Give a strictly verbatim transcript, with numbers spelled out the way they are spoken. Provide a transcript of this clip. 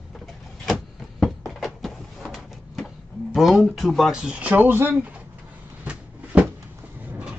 Boom, two boxes chosen.